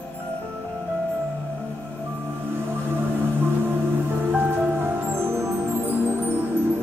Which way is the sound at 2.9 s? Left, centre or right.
Right.